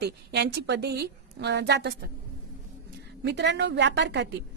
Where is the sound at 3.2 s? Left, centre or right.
Right.